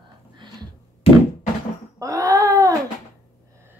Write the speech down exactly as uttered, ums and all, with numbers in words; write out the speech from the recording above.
Ah!